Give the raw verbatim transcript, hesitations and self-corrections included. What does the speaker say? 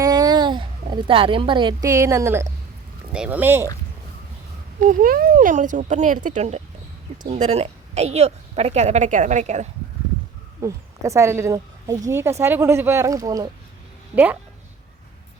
അത് അറിയാൻ പറയട്ടെ നമ്മൾ. ദൈവമേ, നമ്മൾ സൂപ്പറിനെ എടുത്തിട്ടുണ്ട്, സുന്ദരനെ. അയ്യോ, പടയ്ക്കാതെ പടയ്ക്കാതെ പടയ്ക്കാതെ. കസാരയിലിരുന്നു. അയ്യേ, കസാര കൊണ്ടുവച്ച് പോയി ഇറങ്ങി പോന്നു. ഡാ.